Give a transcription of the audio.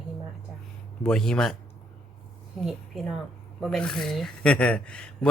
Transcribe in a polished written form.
หิมะจ้ะ บัวหิมะ หิพี่น้องบ่แม่นหี บัว